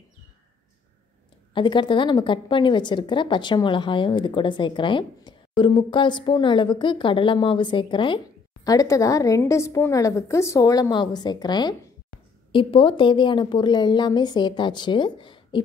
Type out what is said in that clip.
அதுக்கடுத்ததாக நம்ம கட் பண்ணி வச்சுருக்கிற பச்சை மிளகாயும் இது கூட சேர்க்குறேன். ஒரு 3/4 ஸ்பூன் அளவுக்கு கடலை மாவு சேர்க்குறேன். அடுத்ததாக 2 ஸ்பூன் அளவுக்கு சோள மாவு சேர்க்குறேன். இப்போது தேவையான பொருள் எல்லாமே சேர்த்தாச்சு.